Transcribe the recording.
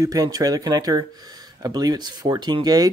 2-pin trailer connector. I believe it's 14 gauge.